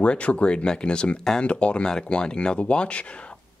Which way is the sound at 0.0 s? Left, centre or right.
Left.